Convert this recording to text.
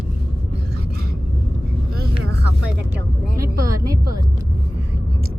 นี่หนูขอเปิดกระจกได้ไหม ไม่เปิดไม่เปิด